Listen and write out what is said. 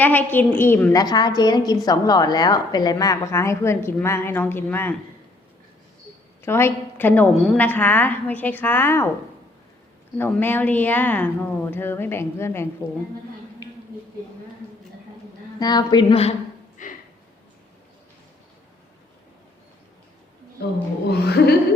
ให้กินอิ่มนะคะ เจ๊ต้องกินสองหลอดแล้วเป็นไรมากปะคะ ให้เพื่อนกินมั่งให้น้องกินมั่ง เขาให้ขนมนะคะ ไม่ใช่ข้าว ขนมแมวเลียโอ้เธอไม่แบ่งเพื่อนแบ่งฝูง หน้าฟินมาก โอ้โห